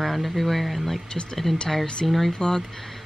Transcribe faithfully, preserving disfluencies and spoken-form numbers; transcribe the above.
Around everywhere and like just an entire scenery vlog.